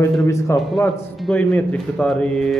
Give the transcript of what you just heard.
Voi trebuie să calculați 2 metri cât are.